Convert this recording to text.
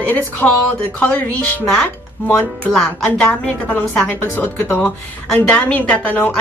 It is called the Color Riche Matte Mont Blanc. Ang dami nagtatanong sa akin pag suot ko to. Ang dami nagtatanong.